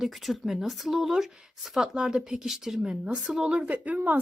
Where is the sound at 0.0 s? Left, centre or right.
Centre.